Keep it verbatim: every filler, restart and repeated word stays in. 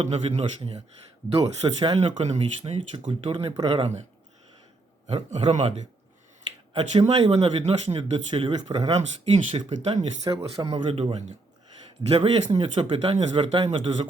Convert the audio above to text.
Жодного відношення до соціально-економічної чи культурної програми громади. А чи має вона відношення до цільових програм з інших питань місцевого самоврядування? Для вияснення цього питання звертаємось до закону.